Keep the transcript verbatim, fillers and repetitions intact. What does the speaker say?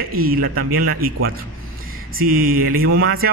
Y la, también la I cuatro. Si elegimos más hacia